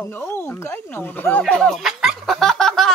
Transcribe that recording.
No, kijk nou wat groot op.